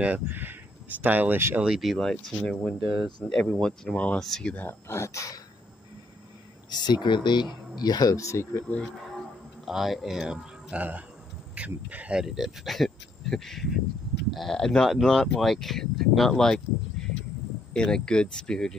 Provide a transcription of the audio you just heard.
stylish LED lights in their windows, and every once in a while I see that. But secretly, yo, secretly, I am competitive. Not like in a good spirited